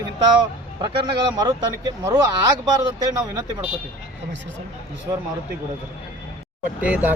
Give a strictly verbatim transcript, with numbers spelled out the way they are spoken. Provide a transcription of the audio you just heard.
ಇಂಥ ಪ್ರಕರಣಗಳ ಮರು ತನಿಖೆ ಮರು ಆಗಬಾರ್ದು ಅಂತೇಳಿ ನಾವು ವಿನಂತಿ ಮಾಡ್ಕೋತೀವಿ. ಈಶ್ವರ್ ಮಾರುತಿ ಗುಡದರ್. ಪಟ್ಟಿ.